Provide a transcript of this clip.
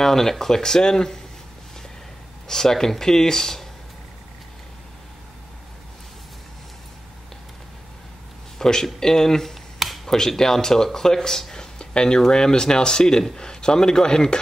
Down and it clicks in. Second piece. Push it in, push it down till it clicks, and your RAM is now seated. So I'm going to go ahead and